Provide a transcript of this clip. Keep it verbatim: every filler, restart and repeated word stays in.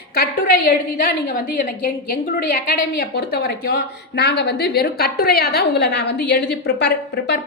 கட்டுரை எழுதி தான் நீங்கள் வந்து எனக்கு எங் எங்களுடைய அகாடமியை பொறுத்த வரைக்கும் நாங்கள் வந்து வெறும் கட்டுரையாக தான் உங்களை நான் வந்து எழுதி ப்ரிப்பேர் ப்ரிப்பேர்.